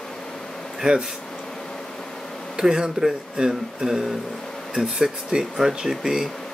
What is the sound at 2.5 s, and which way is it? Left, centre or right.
Speech, centre.